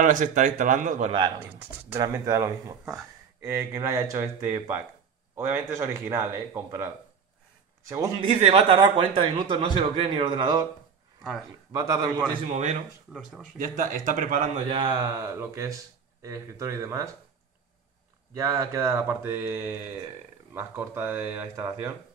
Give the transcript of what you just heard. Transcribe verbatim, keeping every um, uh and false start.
Se está instalando, pues nada, lo mismo. Realmente da lo mismo. Eh, que no haya hecho este pack. Obviamente es original, eh, comprado. Según dice, va a tardar cuarenta minutos, no se lo cree ni el ordenador. A ver. Va a tardar muchísimo menos. Los temas. Ya está, está preparando ya lo que es el escritorio y demás. Ya queda la parte más corta de la instalación.